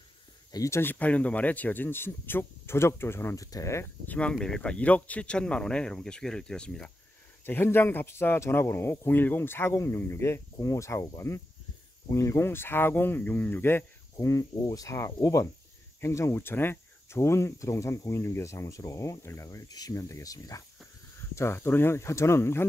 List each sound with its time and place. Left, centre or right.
0.7 s speech: left
0.9 s speech: centre; by 3.4 s left
3.4 s speech: left
4.0 s speech: left
4.3 s speech: centre
7.4 s speech: left
14.1 s speech: left
21.4 s speech: left